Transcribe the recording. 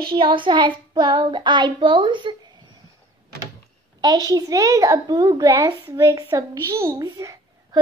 She also has brown eyebrows. And she's wearing a blue dress with some jeans.